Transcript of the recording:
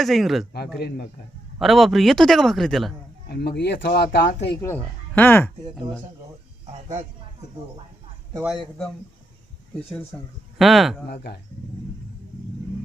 इंग्रज? भाकरीन मग काय. अरे बापरे, येत होत्या का भाकरी त्याला? आणि मग येत हो आता आता इकडं. हां. ते तेव्हा संघ आताच तो तेव्हा एकदम स्पेशल संघ. हां. मग काय.